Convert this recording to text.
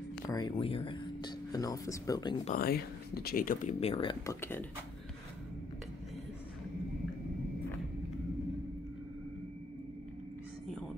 Alright, we are at an office building by the JW Marriott Buckhead. Look at this. You see all